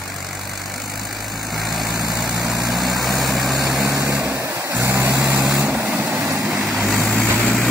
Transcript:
(no speech)